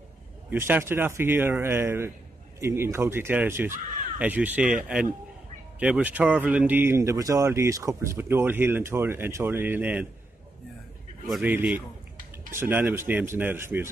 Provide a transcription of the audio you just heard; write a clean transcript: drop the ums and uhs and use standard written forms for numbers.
You started off here in County Clare, as you say, and there was Torvill and Dean, there was all these couples, but Noel Hill and Tony Linnane were really synonymous names in Irish music.